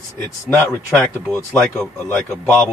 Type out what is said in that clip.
It's not retractable. It's like a bobble.